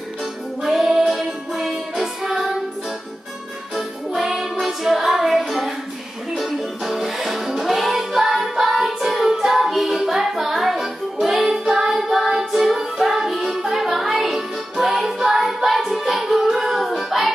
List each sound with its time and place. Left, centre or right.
0.6 s music: centre
3.7 s music: centre
16.1 s child singing: centre